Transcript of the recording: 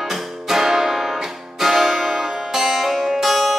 (no speech)